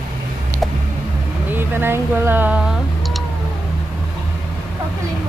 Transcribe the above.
Leaving Anguilla. Hopefully.